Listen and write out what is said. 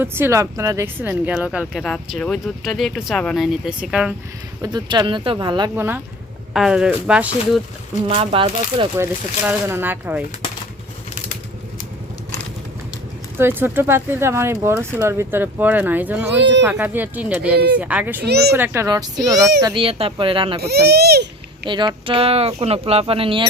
দুধ ছিল, আপনারা দেখছিলেন গেল কালকে রাত্রে, ওই দুধটা দিয়ে একটু চা বানাই নিতেছি, কারণ ওই দুধটা এমনি তো ভালো লাগবো না। আর বাসি দুধ মা বারবার করে করে দিচ্ছে পোলার যেন না খাওয়াই। তো এই ছোট্ট পাতিলটা আমার এই বড় চুলার ভিতরে পড়ে না, এই জন্য ওই যে ফাঁকা দিয়ে টিনটা দিয়ে নিছি। আগে সুন্দর করে একটা রড ছিল, রডটা দিয়ে তারপরে রান্না করতাম। এই রডটা কোনো পোলাপানে নিয়ে।